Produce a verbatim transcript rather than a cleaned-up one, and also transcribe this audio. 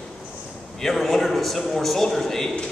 You ever wondered what Civil War soldiers ate?